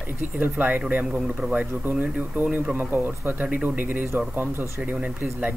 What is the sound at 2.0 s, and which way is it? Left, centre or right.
Speech, right.